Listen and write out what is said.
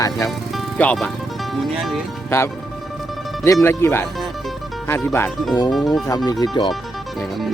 าทครับ จอบอ่ะ หมูเนี้ยหรือ ครับ เล่มละกี่บาท50 บาท โอ้ครับนี่คือจอบนะครับ